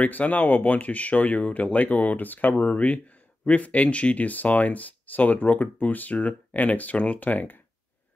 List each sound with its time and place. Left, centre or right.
0.0 s speech: left